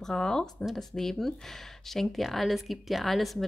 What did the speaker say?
Brauchst. Ne? Das Leben schenkt dir alles, gibt dir alles mit.